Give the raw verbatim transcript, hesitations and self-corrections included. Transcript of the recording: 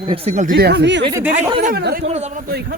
Signal দিতে আছে। এটা দেরি করা যাবে না, দেরি করা যাবে না তো এখানে।